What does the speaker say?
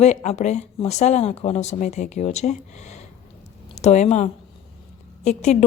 હવે આપણે મસાલા નાખવાનો સમય થઈ ગયો છે, તો એમાં 1થી